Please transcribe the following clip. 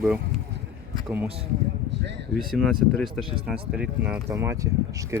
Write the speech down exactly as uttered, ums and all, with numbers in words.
Комусь. вісімнадцять триста, шістнадцятий рік на автоматі. Шкір.